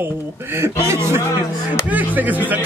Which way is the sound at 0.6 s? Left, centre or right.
Right.